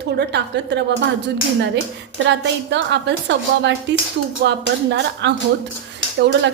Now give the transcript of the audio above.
थोडं टाकत रवा भाजून घेणार आहे. तर आता इथं आपण 1.25 वाटी तूप वापरणार आहोत, एवढं.